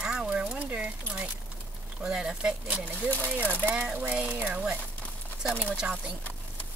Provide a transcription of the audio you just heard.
Hour. I wonder, like, will that affect it in a good way or a bad way or what? Tell me what y'all think.